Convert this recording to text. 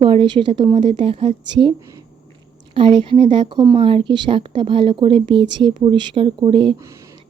পরে সেটা তোমাদের দেখাচ্ছি। আর এখানে দেখো মা আর কি শাকটা ভালো করে বেছে পরিষ্কার করে।